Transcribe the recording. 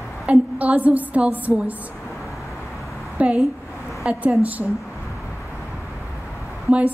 And Azovstal's voice. Pay attention. My